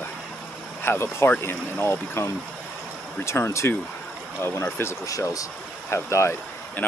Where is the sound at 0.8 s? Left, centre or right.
Left.